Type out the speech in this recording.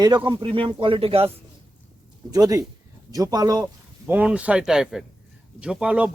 এইরকম premium quality গাছ যদি ঝোপালো বনসাই টাইপের, ঝোপালো।